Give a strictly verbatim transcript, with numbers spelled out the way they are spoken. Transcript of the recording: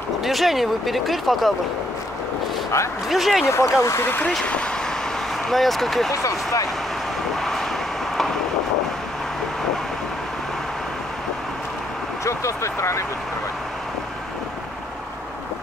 Движение вы перекрыть пока бы. А? Движение пока вы перекрыть на несколько. Пусть он встанет. Че, кто с той стороны будет открывать?